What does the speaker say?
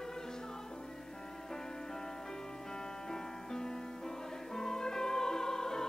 (no speech)